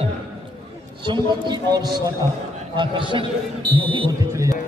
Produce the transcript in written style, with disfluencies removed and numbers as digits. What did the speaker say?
चुंबक की ओर स्वतः आकर्षण यूं ही होते चले।